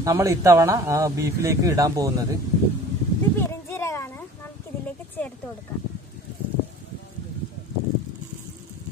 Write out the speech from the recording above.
നമ്മൾ ഇത്തവണ ബീഫിലേക്ക് ഇടാൻ പോകുന്നത്. ഇത് പെരുംജീരകമാണ്. നമുക്കിതിലേക്ക് ചേർത്ത് കൊടുക്കാം.